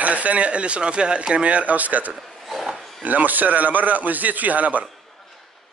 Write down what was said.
المرحلة الثانية اللي صنعوا فيها ال crémaillère أو scatole، l'amortisseur على برا والزيت فيها على برا.